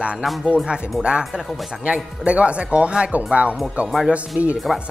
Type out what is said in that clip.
Là 5V 2,1A, tức là không phải sạc nhanh. Ở đây các bạn sẽ có hai cổng vào, một cổng micro USB để các bạn.